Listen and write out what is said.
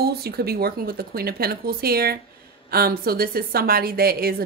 You could be working with the Queen of Pentacles here. So this is somebody that is a